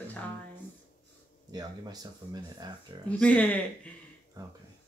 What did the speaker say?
The time. Yeah, I'll give myself a minute after. Okay.